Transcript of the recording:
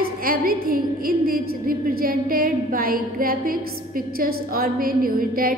Everything in this represented by graphics, pictures or menus that